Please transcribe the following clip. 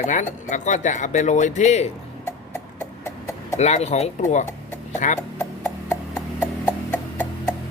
จากนั้นเราก็จะเอาไปโรยที่ รังของปลวกครับ